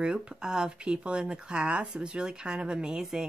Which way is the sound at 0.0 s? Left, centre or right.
Centre.